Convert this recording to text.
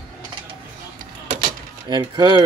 And curry.